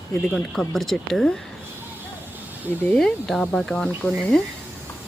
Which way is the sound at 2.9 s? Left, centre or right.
Centre.